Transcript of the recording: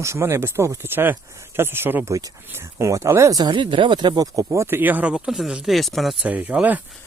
Що в мене і без того вистачає часу, що робити. От. Але взагалі дерева треба обкопувати, і агроволокно це завжди є панацеєю. Але